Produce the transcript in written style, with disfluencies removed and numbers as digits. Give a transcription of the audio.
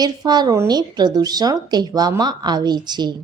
ફેરફારોને પ્રદૂષણ કહેવામાં આવે છે.